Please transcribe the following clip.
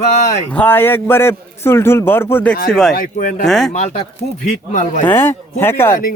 ভাই। ভাই, একবারে চুল টুল ভরপুর দেখছি ভাই। হ্যাঁ? মালটা খুব হিট মাল ভাই। হ্যাঁ? হ্যাকার।